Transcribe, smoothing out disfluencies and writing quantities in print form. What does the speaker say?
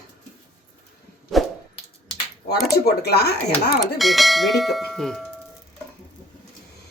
உடச்சி போட்டுக்கலாம், ஏன்னா வந்து வெடிக்கும்.